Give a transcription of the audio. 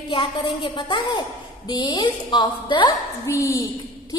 क्या करेंगे पता है? Days of the week.